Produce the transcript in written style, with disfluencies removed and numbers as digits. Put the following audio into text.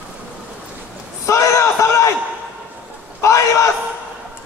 それでは侍、参ります。